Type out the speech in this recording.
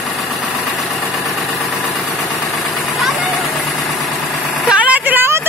थोड़ा चलाओ।